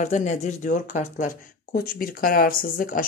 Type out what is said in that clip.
Nedir diyor kartlar. Koç, bir kararsızlık.